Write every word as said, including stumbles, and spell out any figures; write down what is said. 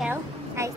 I.